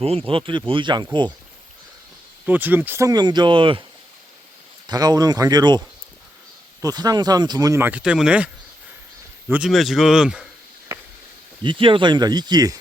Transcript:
좋은 버섯들이 보이지 않고, 또 지금 추석 명절 다가오는 관계로 또 산양삼 주문이 많기 때문에 요즘에 지금 이끼하러 다닙니다. 이끼.